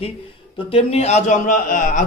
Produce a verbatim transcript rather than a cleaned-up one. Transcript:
তো তেমনি আজও আমরা।